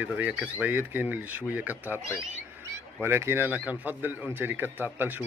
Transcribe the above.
دغيا كتبيض، كاين اللي شوية كتعطل، ولكن أنا كنفضل الأنثى اللي كتعطل شوية.